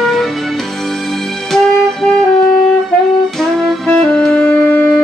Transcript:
(no speech)